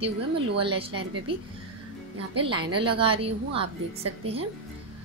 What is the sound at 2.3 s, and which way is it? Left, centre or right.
Speech, centre.